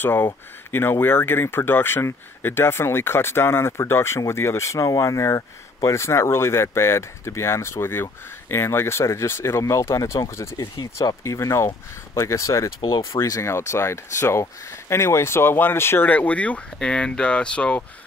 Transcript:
So, you know, we are getting production. It definitely cuts down on the production with the other snow on there, but it's not really that bad, to be honest with you. And like I said, it'll melt on its own because it heats up, even though, like I said, it's below freezing outside. So anyway, so I wanted to share that with you. And so